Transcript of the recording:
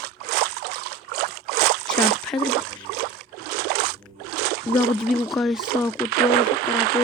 쟤한테 패드를 받고 싶어. 우리 아버지 미국 가 있어갖고 돌아갈 거라고.